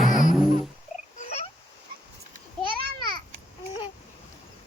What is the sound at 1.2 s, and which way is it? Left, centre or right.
Frog, left.